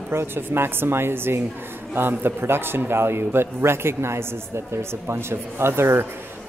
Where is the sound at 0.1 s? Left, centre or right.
Right.